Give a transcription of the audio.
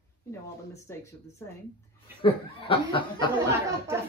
You know, all the mistakes are the same. The latter,